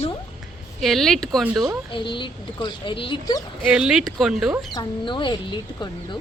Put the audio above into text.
ಎಲ್ಲಿಟ್ಕೊಂಡು? ಎಲ್ಲಿಟ್ಕೊಂಡು? ಎಲ್ಲಿಟ್ಟು? ಎಲ್ಲಿಟ್ಕೊಂಡು? ಕಣ್ಣು ಎಲ್ಲಿಟ್ಕೊಂಡು.